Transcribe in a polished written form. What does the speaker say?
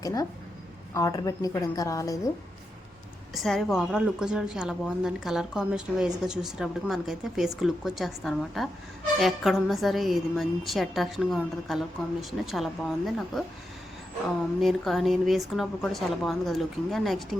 ఓకేనా? ఆర్డర్ పెట్టిన కూడా ఇంకా రాలేదు. శారీ ఓవరాల్ లుక్ వచ్చేటప్పుడు చాలా బాగుందండి. కలర్ కాంబినేషన్ వైజ్గా చూసేటప్పటికి మనకైతే ఫేస్కి లుక్ వచ్చేస్తుంది అనమాట. ఎక్కడున్నా సరే ఇది మంచి అట్రాక్షన్గా ఉంటుంది. కలర్ కాంబినేషన్ చాలా బాగుంది నాకు. నేను వేసుకున్నప్పుడు కూడా చాలా బాగుంది కదా లుకింగ్. నెక్స్ట్.